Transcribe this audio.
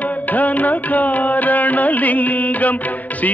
ధనకారణలింగం.